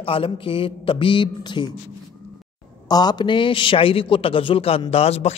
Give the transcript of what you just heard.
आलम के तबीब थे। आपने शायरी को तगज़ुल का अंदाज़।